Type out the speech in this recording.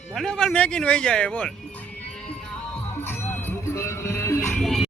મને પણ મેકીને વહી જાય, બોલ.